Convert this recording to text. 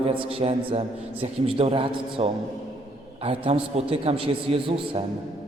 Z księdzem, z jakimś doradcą, ale tam spotykam się z Jezusem.